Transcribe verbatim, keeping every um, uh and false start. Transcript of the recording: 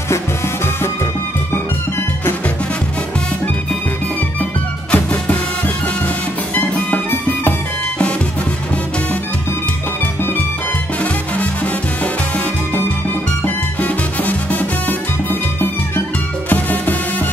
(no speech)